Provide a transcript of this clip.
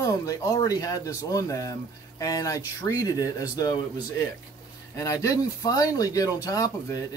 They already had this on them, and I treated it as though it was ick. And I didn't finally get on top of it.